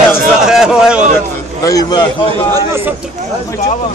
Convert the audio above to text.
Evo, da. Da ima.